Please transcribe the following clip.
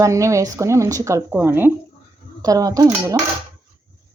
ఇవన్నీ వేసుకొని మంచిగా కలుపుకోవాలి. తర్వాత ఇందులో.